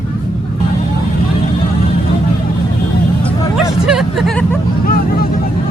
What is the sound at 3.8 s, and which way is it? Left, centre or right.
Hubbub, centre.